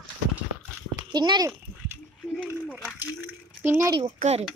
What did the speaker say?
பின்னாடி பின்னாடி உட்காரு.